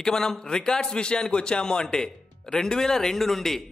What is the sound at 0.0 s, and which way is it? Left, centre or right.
A man's voice, centre.